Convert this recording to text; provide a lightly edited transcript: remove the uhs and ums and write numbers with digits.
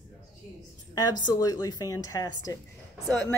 Absolutely fantastic. So it